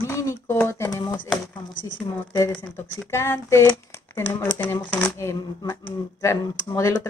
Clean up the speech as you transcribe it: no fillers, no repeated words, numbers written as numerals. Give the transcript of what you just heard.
Tenemos el famosísimo té desintoxicante, lo tenemos en modelo.